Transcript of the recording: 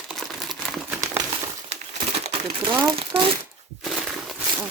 Приправка.